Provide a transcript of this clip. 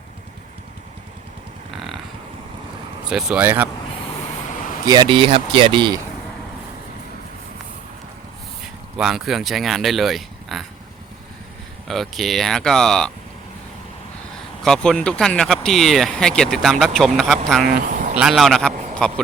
สวยๆครับ เกียร์ดีครับ เกียร์ดี วางเครื่องใช้งานได้เลย อ่ะ โอเคฮะก็ ขอบคุณทุกท่านนะครับที่ให้เกียรติติดตามรับชมนะครับ ทางร้านเรานะครับ ขอบคุณ